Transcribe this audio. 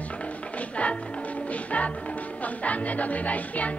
Flip-flap, flip-flap, fontannę dobywaj świat.